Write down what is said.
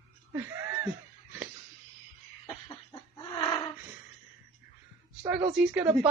Snuggles, he's gonna